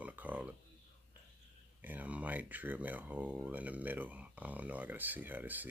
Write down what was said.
Want to call it. And I might drill me a hole in the middle. I don't know. I gotta see how this